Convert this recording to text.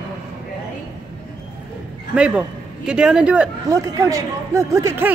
Mabel, get down and do it. Look at Coach. Look at Kate.